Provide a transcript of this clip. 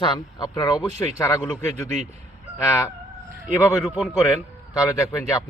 চান, আপনারা অবশ্যই চারাগুলোকে যদি এভাবে রোপণ করেন তাহলে দেখবেন যে।